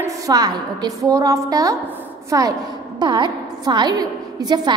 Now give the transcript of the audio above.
5. Okay, 4 after 5. But 5 is a